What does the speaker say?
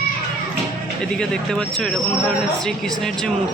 এদিকে দেখতে পাচ্ছ এরকম ধরনের শ্রীকৃষ্ণের যে মূর্তি।